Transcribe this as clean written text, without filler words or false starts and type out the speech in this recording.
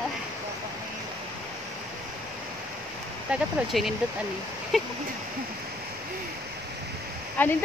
Taga talo nindot ani. Ani.